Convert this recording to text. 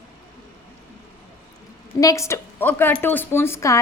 Next ఒక 2 spoons కారం.